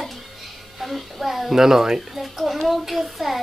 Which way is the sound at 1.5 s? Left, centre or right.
Centre.